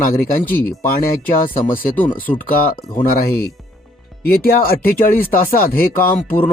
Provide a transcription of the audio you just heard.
नागरिकांची पाण्याच्या समस्येतून सुटका होणार आहे. येत्या 48 तासात हे काम पूर्ण.